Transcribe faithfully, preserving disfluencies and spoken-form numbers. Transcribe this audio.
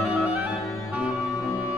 (no speech)